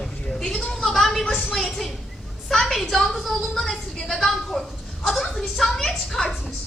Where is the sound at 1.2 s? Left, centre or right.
Left.